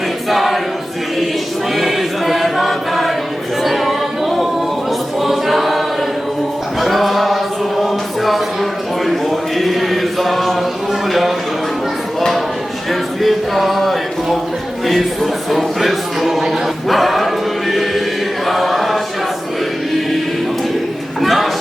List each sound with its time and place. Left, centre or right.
0.3 s choir: centre
1.7 s choir: centre
3.6 s music: centre
5.2 s choir: centre
6.7 s music: centre
9.0 s a sound: centre
12.9 s music: centre
14.8 s a sound: centre
18.4 s choir: centre
21.2 s a sound: centre